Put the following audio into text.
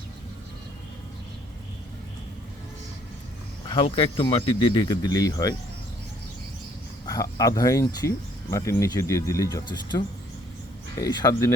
হালকা একটু মাটি দিয়ে ঢেকে দিলেই হয়, আধা ইঞ্চি মাটির নিচে দিয়ে দিলেই যথেষ্ট। এই 7 দিনের।